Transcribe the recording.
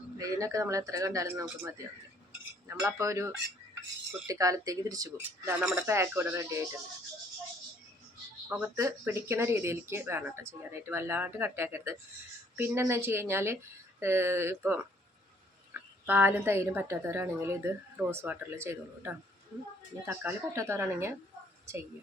ഇതിനൊക്കെ നമ്മൾ എത്ര കണ്ടാലും നമുക്ക് മതിയാവില്ല. നമ്മളപ്പോൾ ഒരു കുട്ടിക്കാലത്തേക്ക് തിരിച്ചു പോകും. ഇതാ നമ്മുടെ പാക്ക് ഇവിടെ റെഡി ആയിട്ടുണ്ട്. മുഖത്ത് പിടിക്കുന്ന രീതിയിലേക്ക് വേണം കേട്ടോ ചെയ്യാനായിട്ട്, വല്ലാണ്ട് കട്ടയാക്കരുത്. പിന്നെന്ന് വെച്ച് കഴിഞ്ഞാൽ ഇപ്പോൾ പാലും തൈരും പറ്റാത്തവരാണെങ്കിൽ ഇത് റോസ് വാട്ടറിൽ ചെയ്തോളൂ കേട്ടോ. ഇനി തക്കാളി പറ്റാത്തവരാണെങ്കിൽ ചെയ്യുക.